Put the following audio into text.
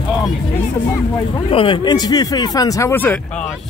Go on then, interview for your fans, how was it?